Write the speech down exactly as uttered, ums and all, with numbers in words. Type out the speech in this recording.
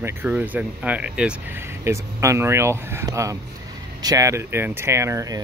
Crew is, uh, is, is unreal. Um, Chad and Tanner and